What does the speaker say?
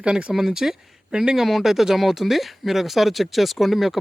పథకానికి సంబంధించి pending amount అయితే జమ అవుతుంది. మీరు ఒకసారి చెక్ చేసుకోండి మీ యొక్క.